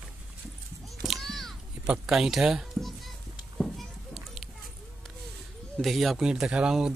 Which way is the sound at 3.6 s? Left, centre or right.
Centre.